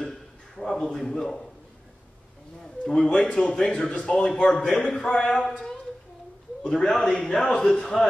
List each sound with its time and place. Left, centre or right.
0.0 s a sound: centre
2.6 s a man's voice: centre
4.3 s a man's voice: centre
5.3 s a man's voice: centre